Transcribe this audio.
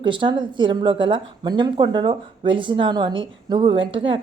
కృష్ణానది తీరంలో గల మన్యంకొండలో వెలిసినాను అని, నువ్వు వెంటనే.